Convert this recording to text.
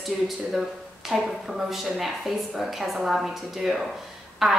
Due to the type of promotion that Facebook has allowed me to do. I